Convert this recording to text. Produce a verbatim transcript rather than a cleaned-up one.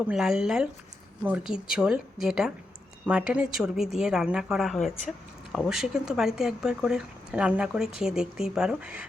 লাল লাল মুরগির ঝোল, যেটা মাটনের চর্বি দিয়ে রান্না করা হয়েছে। অবশ্যই কিন্তু বাড়িতে একবার করে রান্না করে খেয়ে দেখতেই পারো।